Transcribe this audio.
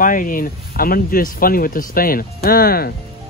Fighting. I'm gonna do this funny with this thing.